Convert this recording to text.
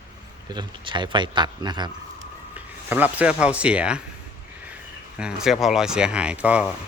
จะต้องใช้ไฟตัดนะครับ สำหรับเสื้อเพลาเสีย เสื้อเพลาลอยเสียหายก็